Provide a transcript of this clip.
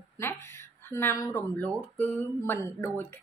ណា។ ថ្នាំរំលូតគឺមិនដូច